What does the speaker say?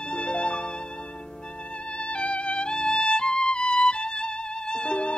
(no speech)